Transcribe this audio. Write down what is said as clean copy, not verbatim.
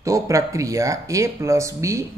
તો પ્રક્રિયા એ પ્લસ બી.